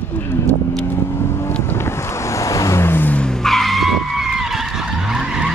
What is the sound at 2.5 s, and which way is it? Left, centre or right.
Vehicle, left.